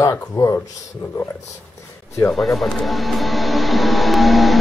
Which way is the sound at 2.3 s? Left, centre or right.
Centre.